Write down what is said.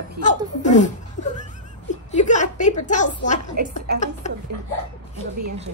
Oh, you got paper towel slapped. At least it'll be interesting.